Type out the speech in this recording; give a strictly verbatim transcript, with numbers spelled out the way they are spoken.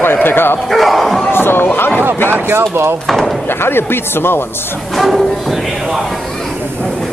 Try to pick up. So how do you beat back elbow? Yeah, how do you beat Samoans?